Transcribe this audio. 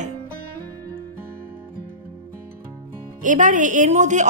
এবারে এর মধ্যে